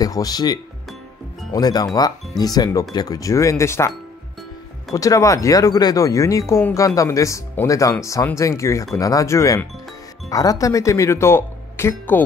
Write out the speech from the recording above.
てほしい。お値段は2610円でした。こちらはリアルグレードユニコーンガンダムです。お値段3970円。改めて見ると結構